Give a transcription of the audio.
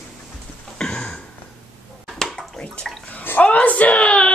Great. Awesome!